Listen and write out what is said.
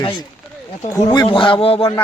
খুবই ভয়াবহ বন্যা।